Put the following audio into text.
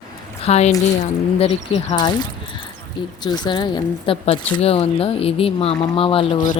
Hi అండి అందరికీ hi. ఇది చూసారా ఎంత పచ్చిగా ఉందో. ఇది మా అమ్మమ్మ వాళ్ళ ఊరు.